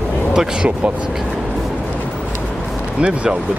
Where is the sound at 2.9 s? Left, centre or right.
Centre.